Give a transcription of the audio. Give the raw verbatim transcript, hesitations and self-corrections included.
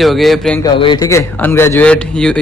हो गए, प्रियंका हो गई, ठीक है, अनग्रेजुएट।